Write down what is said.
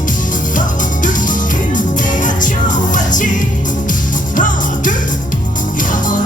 하나 둘. 그때가 좋았지. 하나 둘.